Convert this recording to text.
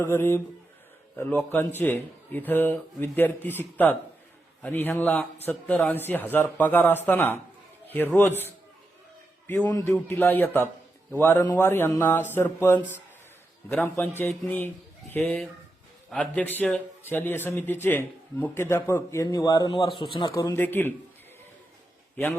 गरीब लोकांचे इथं विद्यार्थी शिकतात आणि ह्यांना 70-80 हजार पगार असताना हे रोज पिऊन ड्युटीला येतात. वारंवार यांना सरपंच, ग्रामपंचायतनी, हे अध्यक्ष, शालेय समितीचे मुख्याध्यापक यांनी वारंवार सूचना करून देखील यांना.